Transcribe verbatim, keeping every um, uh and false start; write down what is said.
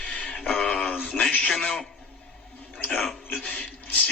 Е, Знищено. Е,